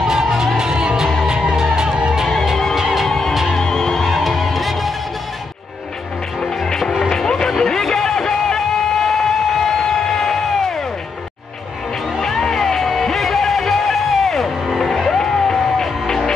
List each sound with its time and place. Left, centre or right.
0.0 s music: centre
2.7 s music: centre
3.1 s music: centre
4.1 s music: centre
6.4 s music: centre
6.8 s music: centre
7.1 s music: centre
12.2 s music: centre